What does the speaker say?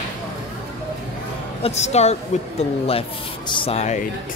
Let's start with the left side.